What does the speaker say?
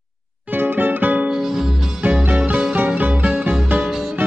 (no speech)